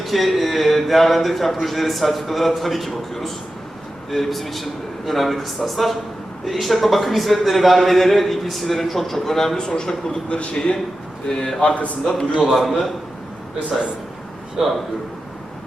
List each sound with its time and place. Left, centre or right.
0.0 s a sound: centre
0.3 s a man's voice: centre
9.6 s a man's voice: left
12.0 s a man's voice: centre
12.5 s a man's voice: centre
14.6 s a man's voice: centre